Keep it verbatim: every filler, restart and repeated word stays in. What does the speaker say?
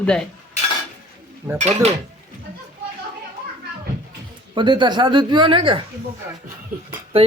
ને પદુ પદુ તાર સાદું પીવો ને કે?